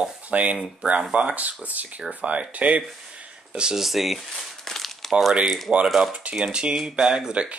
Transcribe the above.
Plain brown box with Securifi tape. This is the already wadded up TNT bag that it